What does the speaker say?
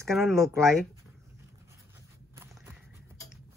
Gonna look like.